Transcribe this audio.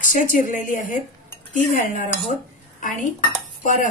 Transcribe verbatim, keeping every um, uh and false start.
द्राक्ष चिरलेली आहेत ती घालणार आहोत आणि परत.